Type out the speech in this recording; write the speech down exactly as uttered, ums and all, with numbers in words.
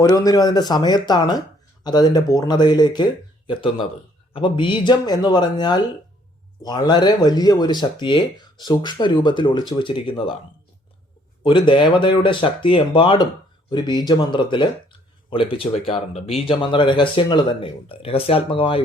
ഓരോന്നിനും അതിന്റെ സമയത്താണ് അതതിന്റെ പൂർണ്ണതയിലേക്ക് എത്തുന്നത്. അപ്പോൾ ബീജം എന്ന് പറഞ്ഞാൽ വളരെ വലിയ ഒരു ശക്തിയെ സൂക്ഷ്മ രൂപത്തിൽ ഒളിച്ചു വച്ചിരിക്കുന്നതാണ്. ഒരു ദേവതയുടെ ശക്തിയെ എമ്പാടും ഒരു ബീജമന്ത്രത്തിൽ ഒളിപ്പിച്ചു വെക്കാറുണ്ട്. ബീജമന്ത്ര രഹസ്യങ്ങൾ തന്നെയുണ്ട്, രഹസ്യാത്മകമായ.